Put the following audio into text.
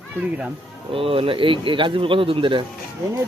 কুড়িগ্রাম। ও না, এই গাজীপুর কতদিন ধরে? এনে।